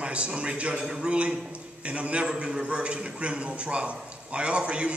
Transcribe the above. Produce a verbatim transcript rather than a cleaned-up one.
My summary judgment ruling, and I've never been reversed in a criminal trial. I offer you